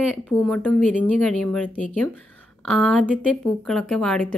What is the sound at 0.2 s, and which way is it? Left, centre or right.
Speech, centre.